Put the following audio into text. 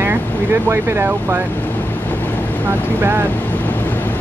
There. We did wipe it out, but not too bad.